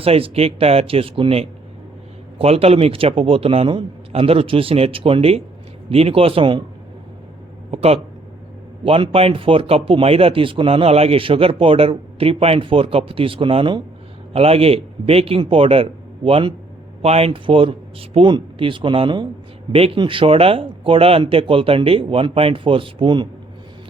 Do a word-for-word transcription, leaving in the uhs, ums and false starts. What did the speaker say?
Size cake తయారు చేసుకునే కొలతలు మీకు చెప్పబోతున్నాను. అందరూ చూసి నేర్చుకోండి. దీనికోసం ఒక one point four cup మైదా తీసుకున్నాను. అలాగే sugar powder three point four cup తీసుకున్నాను. అలాగే baking powder one point four spoon తీసుకున్నాను. బేకింగ్ సోడా కూడా అంతే కొలతండి, one point four spoon.